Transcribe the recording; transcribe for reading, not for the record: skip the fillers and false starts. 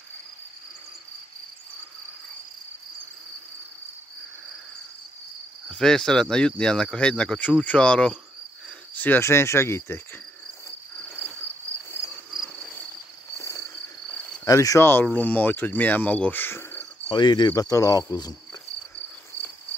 Ha fel szeretne jutni ennek a hegynek a csúcsára, szívesen segítek. El is árulom majd, hogy milyen magas, ha élőbe találkozunk.